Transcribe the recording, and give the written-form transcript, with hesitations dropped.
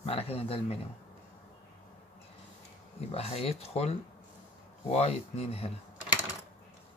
معنى كده ان ده ال minimum، يبقى هيدخل Y 2 هنا.